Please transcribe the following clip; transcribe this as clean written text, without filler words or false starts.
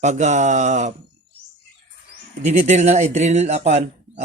Pag dinidrill na, i-drill apan.